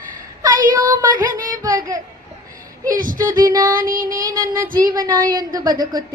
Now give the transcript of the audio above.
ಅಯ್ಯೋ ಮಗನೇ ಭಗತ್, ಇಷ್ಟು ದಿನ ನೀನೇ ನನ್ನ ಜೀವನ ಎಂದು ಬದುಕುತ್ತೆ.